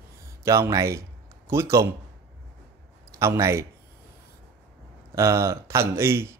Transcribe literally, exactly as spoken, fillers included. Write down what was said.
Cho ông này. Cuối cùng ông này uh, thần y.